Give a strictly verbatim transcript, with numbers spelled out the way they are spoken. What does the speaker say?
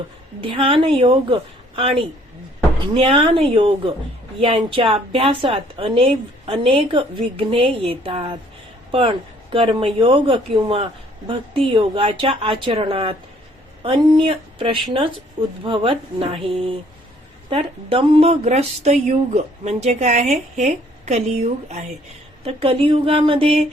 ध्यानयोग आणि ज्ञानयोग यांच्या अभ्यासात अनेक अनेक विघ्ने येतात, पण कर्मयोग किंवा भक्तियोगाच्या आचरणात अन्य प्रश्नच उद्भवत नाही. तर दंभग्रस्त युग म्हणजे काय आहे? हे कलियुग आहे. तर कलियुगामध्ये.